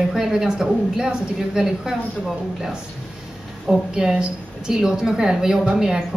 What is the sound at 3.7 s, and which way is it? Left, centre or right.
A woman's voice, centre.